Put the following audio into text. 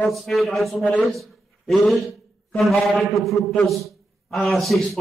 Phosphate isomerase is converted to fructose 6.